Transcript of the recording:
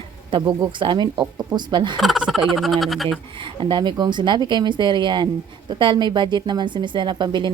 Tabugok sa amin, octopus pala. So ayun mga lod guys. Ang dami kong sinabi kay Mr. Yan. Total may budget naman si Mr. na pambili.